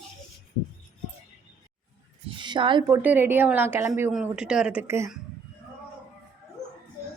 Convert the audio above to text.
Shawl போட்டு ready ஆகலாம் கிளம்பி உங்களை விட்டுட்டு வர்றதுக்கு.